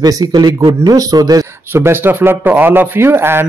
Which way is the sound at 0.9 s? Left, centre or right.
Right.